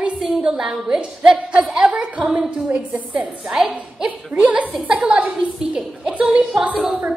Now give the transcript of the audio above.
Single language that has ever come into existence, right? If realistic, psychologically speaking, it's only possible for